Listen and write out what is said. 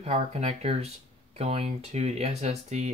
Power connectors going to the SSD.